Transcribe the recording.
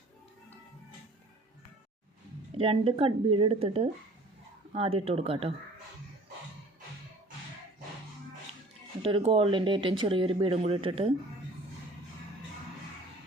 രണ്ട് cut Bede എടുത്തിട്ട് ആദ്യം ഇട്ട് കൊടുക്കാം കേട്ടോ. എന്നിട്ടൊരു ഗോൾഡിന്റെ ഏറ്റവും ചെറിയൊരു ബീഡും കൂടി ഇട്ടിട്ട്.